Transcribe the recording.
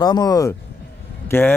바람을.